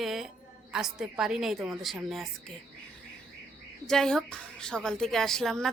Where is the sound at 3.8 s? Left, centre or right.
Centre.